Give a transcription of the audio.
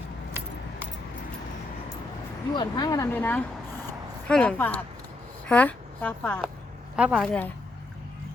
อยู่อันห้างอันนั้นด้วยนะ ห้างหยัง กาฝาก ฮะ กาฝาก กาฝากที่ไหน